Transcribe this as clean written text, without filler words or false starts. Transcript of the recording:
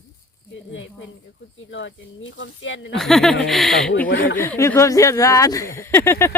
คือเอื้อยเพิ่นก็คุดจิรอจนมีความเสียนเนาะ ก็ฮู้ว่าได้ มีความเชี่ยวชาญ